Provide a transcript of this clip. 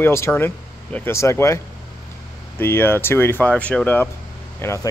Wheels turning, like the Segway. The 285 showed up, and I think.